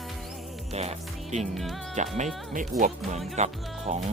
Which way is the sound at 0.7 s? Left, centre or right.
Centre.